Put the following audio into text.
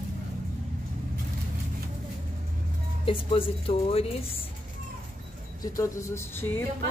Expositores de todos os tipos.